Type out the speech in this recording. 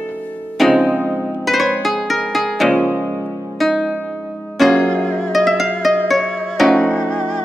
(no speech)